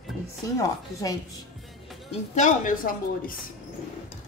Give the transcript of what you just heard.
Esse nhoque, gente. Então, meus amores,